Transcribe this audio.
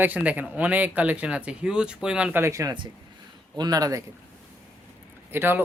Collection দেখেন, অনেক collection আছে, হিউজ পরিমাণ কালেকশন আছে। ওড়নাটা দেখেন, এটা হলো।